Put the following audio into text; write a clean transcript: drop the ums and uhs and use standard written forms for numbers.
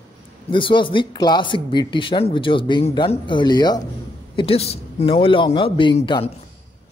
This was the classic BT shunt which was being done earlier. It is no longer being done.